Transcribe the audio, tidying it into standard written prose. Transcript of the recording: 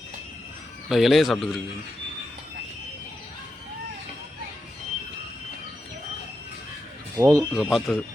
இல்லை, இலையை சாப்பிட்டுக்கிருக்கு. போதும் இதை பார்த்தது.